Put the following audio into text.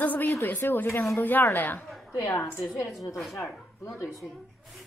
这是不是一怼碎我就变成豆馅儿了呀？对呀，怼碎了就是豆馅儿，不用怼碎。